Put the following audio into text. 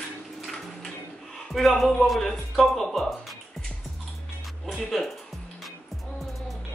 We gonna move over to Cocoa Puffs. What you think?